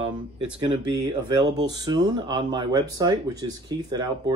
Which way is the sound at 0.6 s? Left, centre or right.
Centre.